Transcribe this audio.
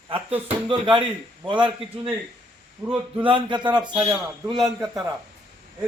এত সুন্দর গাড়ি, বলার কিছু নেই। পুরো दुल्हन का तरह সাজানা, दुल्हन का तरह।